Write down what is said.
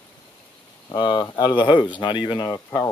Out of the hose, not even a power